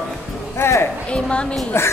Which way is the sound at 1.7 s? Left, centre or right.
Left.